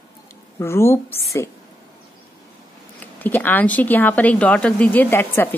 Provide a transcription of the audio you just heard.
रूप से, ठीक है। आंशिक, यहाँ पर एक डॉट रख दीजिए, दैट्स।